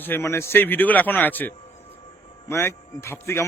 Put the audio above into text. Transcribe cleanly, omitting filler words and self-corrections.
সেই ভিডিওগুলো এখনো আছে। মানে ভাবতে কেমন।